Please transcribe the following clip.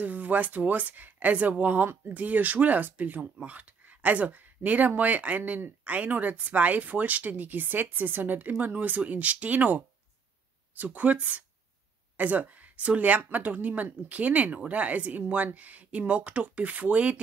Weißt du was? Also, wo haben denn die ihre Schulausbildung gemacht? Also, nicht einmal ein oder zwei vollständige Sätze, sondern immer nur so in Steno. So kurz. Also, so lernt man doch niemanden kennen, oder? Also, ich mein, ich mag doch, bevor ich